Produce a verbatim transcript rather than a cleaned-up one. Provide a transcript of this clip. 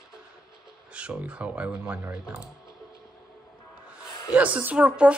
Show you how I win money right now. Yes, it's worked perfect.